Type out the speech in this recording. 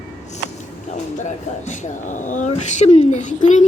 Tamamdır arkadaşlar. Şimdi Granny.